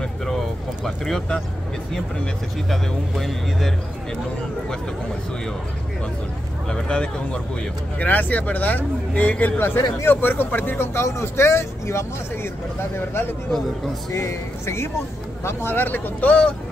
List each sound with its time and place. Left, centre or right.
0.8 s speech: centre
2.7 s speech: centre
6.7 s speech: centre
8.0 s speech: left
9.6 s speech: left
10.8 s speech: left
14.1 s speech: left
15.4 s speech: left